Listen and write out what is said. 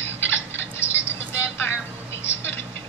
It's just in the vampire movies.